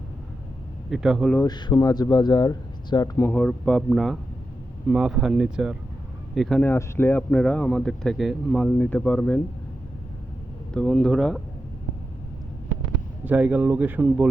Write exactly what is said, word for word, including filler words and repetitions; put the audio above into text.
এটা হলো সমাজ বাজার, চাটমোহর, পাবনা, মা ফার্নিচার। এখানে আসলে আপনারা আমাদের থেকে মাল নিতে পারবেন। তো বন্ধুরা, জায়গার লোকেশন বল।